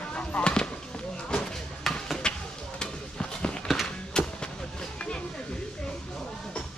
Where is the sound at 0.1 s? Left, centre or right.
Left.